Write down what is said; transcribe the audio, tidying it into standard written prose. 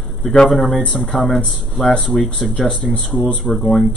The governor made some comments last week suggesting schools were going